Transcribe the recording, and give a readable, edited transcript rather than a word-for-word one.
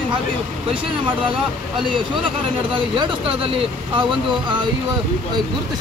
ಹಾಕಿ ಪರಿಶೀಲನೆ ಮಾಡಿದಾಗ ಅಲ್ಲಿ ಶೋಧ ಕಾರ್ಯ ನಡೆದಾಗ ಎರಡು ಸ್ಥಳದಲ್ಲಿ ಆ ಒಂದು ಈ ಗುರುತು.